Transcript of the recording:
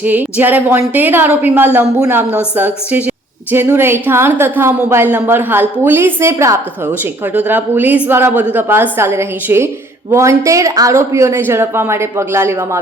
જ્યારે વોન્ટેડ આરોપીમાં લંબુ નામનો શખ્સ છે, જેનું રહેઠાણ તથા મોબાઈલ નંબર હાલ પોલીસને પ્રાપ્ત થયો છે. ખટોદરા પોલીસ દ્વારા વધુ તપાસ ચાલી રહી છે. વોન્ટેડ આરોપીઓને ઝડપવા માટે પગલાં લેવામાં.